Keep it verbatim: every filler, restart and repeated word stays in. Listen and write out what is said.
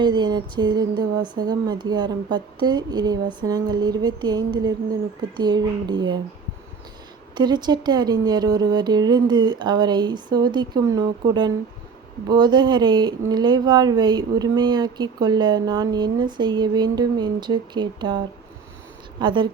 எழுதிய நற்செய்தியிலிருந்து வாசகம், அதிகாரம் பத்து, இறை வசனங்கள் இருபத்தி ஐந்திலிருந்து முப்பத்தி ஏழு முடிய. திருச்சட்ட அறிஞர் ஒருவர் எழுந்து அவரை சோதிக்கும் நோக்குடன், போதகரே, நிலைவாழ்வை உரிமையாக்கிக் கொள்ள நான் என்ன செய்ய வேண்டும் என்று கேட்டார். அதற்கு.